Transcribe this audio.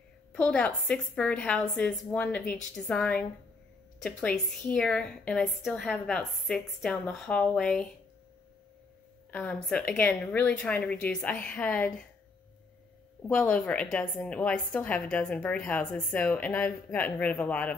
Pulled out 6 birdhouses, one of each design, to place here, and I still have about 6 down the hallway. So again, really trying to reduce. I had well over a dozen, well, I still have a dozen birdhouses, so, and I've gotten rid of a lot of